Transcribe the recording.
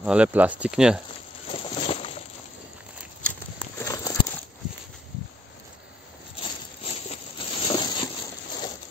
Ale plastik nie.